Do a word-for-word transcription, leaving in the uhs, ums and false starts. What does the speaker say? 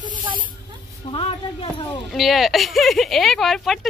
वहाँ अटक गया था वो। ये एक बार पट।